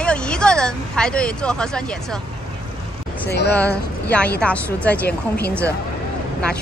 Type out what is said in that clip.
没有一个人排队做核酸检测。这个亚裔大叔在捡空瓶子，拿去。